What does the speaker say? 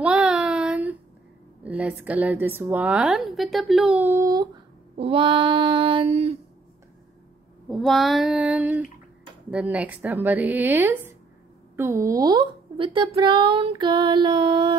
1. Let's color this one with the blue. 1. 1. The next number is 2 with the brown color.